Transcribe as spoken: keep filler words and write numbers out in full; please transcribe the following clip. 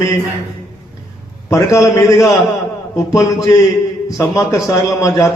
పరకాల మీదుగా ఉప్పల్ నుంచి సమ్మక్క సారలమ్మ జాతర.